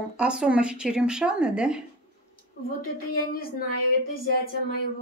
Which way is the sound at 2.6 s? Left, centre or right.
Left.